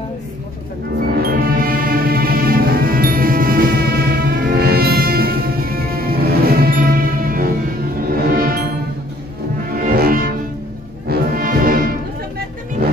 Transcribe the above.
(no speech)